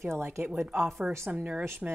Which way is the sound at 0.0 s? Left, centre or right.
Right.